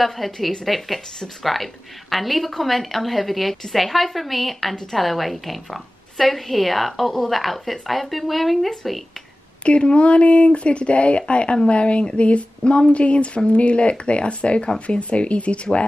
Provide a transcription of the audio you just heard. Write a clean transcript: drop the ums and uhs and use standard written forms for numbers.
Love her too, so don't forget to subscribe and leave a comment on her video to say hi from me and to tell her where you came from. So here are all the outfits I have been wearing this week. Good morning. So today I am wearing these mom jeans from New Look. They are so comfy and so easy to wear.